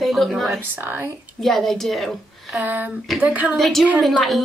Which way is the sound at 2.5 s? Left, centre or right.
Centre.